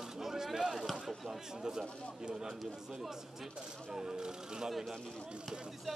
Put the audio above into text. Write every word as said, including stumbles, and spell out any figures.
Öncesinde yaptığı basın toplantısında da yine önemli yıldızlar eksikti. Ee, bunlar önemli değil büyük takım.